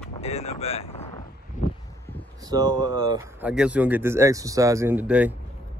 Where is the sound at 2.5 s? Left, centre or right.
Centre.